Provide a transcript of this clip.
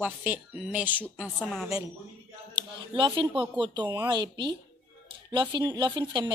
W ap fè mèch ou ansanm avè l. Lè w fin pran koton an epi, lè w fin fè.